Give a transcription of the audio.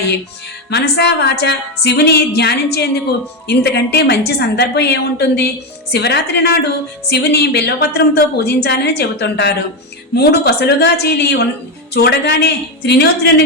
మనసా వాచ శివుని ధ్యానించేందుకు ఇంతకంటే మంచి సందర్భం ఏముంటుంది? శివరాత్రి నాడు శివుని బిల్వపత్రంతో పూజించాలని చెబుతుంటారు. మూడు కొసలుగా చీలి చూడగానే త్రినేత్రుని.